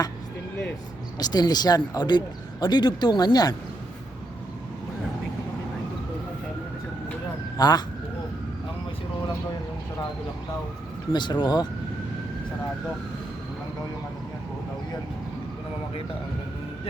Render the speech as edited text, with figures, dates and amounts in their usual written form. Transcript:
Stainless. Stainless yan. O di dugtungan yan. Hindi ko makita yung dugtungan. Sabi niya kasi buo yan. Ha? Buo. Ang may siro lang daw yan, yung sarado lang daw. May roho. Sarado. Yun lang daw yung ano niya, buo daw yan. Hindi ko naman makita. Hanggang.